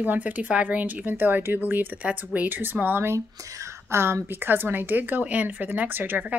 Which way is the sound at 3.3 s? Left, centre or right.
Right.